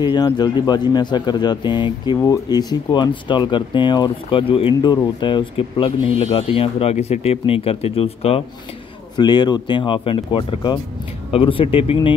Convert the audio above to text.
या जल्दीबाजी में ऐसा कर जाते हैं कि वो एसी को अनइंस्टॉल करते हैं और उसका जो इंडोर होता है उसके प्लग नहीं लगाते या फिर आगे से टेप नहीं करते, जो उसका फ्लेयर होते हैं half and quarter का, अगर उसे टेपिंग नहीं।